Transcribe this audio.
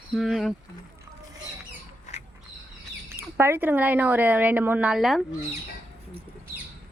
ம். பழுத்துருங்களா இன்னும் ஒரு 2-3 நாளில்? ம்.